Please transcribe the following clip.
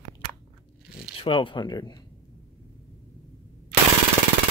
And 1200.